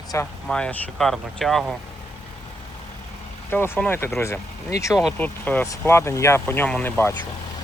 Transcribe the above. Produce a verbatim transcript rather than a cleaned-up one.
Має шикарну тягу. Телефонуйте, друзі. Нічого тут е, складень я по ньому не бачу.